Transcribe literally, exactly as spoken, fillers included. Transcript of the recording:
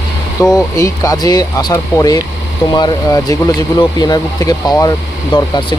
তো এই কাজে আসার পরে তোমার আহ, যেগুলো যেগুলো পিএনআর গ্রুপ থেকে পাওয়ার দরকার সেগুলো।